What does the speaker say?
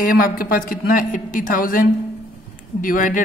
M आपके पास कितना है 80,000 डिवाइडेड।